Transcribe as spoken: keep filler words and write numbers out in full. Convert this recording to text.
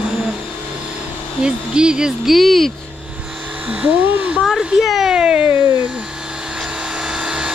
Jest git, jest git. Bombardier!